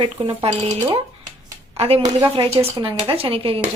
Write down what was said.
పెట్టుకున్న పల్లీలు, అదే ముందుగా ఫ్రై చేసుకున్నాం కదా శనక్కాయ గింజలు.